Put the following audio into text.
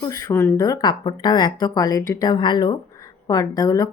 খুব সুন্দর কাপড়টাও, এত কোয়ালিটিটা ভালো পর্দাগুলো।